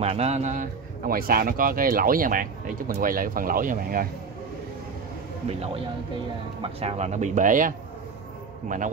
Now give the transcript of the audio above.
Mà nó ở ngoài sau nó có cái lỗi nha bạn, để chút mình quay lại cái phần lỗi nha bạn ơi. Bị lỗi ở cái mặt sau là nó bị bể á, mà nó.